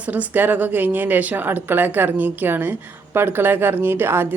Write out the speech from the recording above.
നിസ്കാരമൊക്കെ കഴിഞ്ഞതിന് ശേഷം അടുക്കളയൊക്കെ ഇറങ്ങിയിരിക്കുകയാണ്. അപ്പോൾ അടുക്കളയൊക്കെ ഇറങ്ങിയിട്ട് ആദ്യം